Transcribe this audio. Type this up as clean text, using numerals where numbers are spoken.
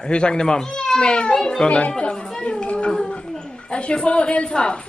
Who's hanging them on? Me. Go on then. Should we put it on top?